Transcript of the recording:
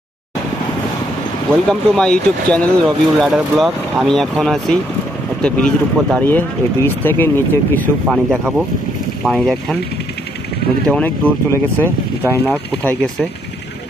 Welcome to my YouTube channel Rabiul rider blog. আমি এখন আছি একটা ব্রিজের উপর দাঁড়িয়ে। এই ব্রিজ থেকে নিচে কিছু পানি দেখাবো। পানি দেখেন, নদীটা অনেক দূর চলে গেছে, জানি না কোথায় গেছে।